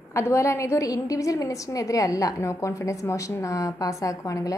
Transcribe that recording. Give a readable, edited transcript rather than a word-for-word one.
അതുപോലെ തന്നെ ഇതൊരു ഇൻഡിവിജ്വൽ മിനിസ്റ്ററിനെതിരെ അല്ല no confidence motion പാസ്സാക്കുകയാണെങ്കിൽ.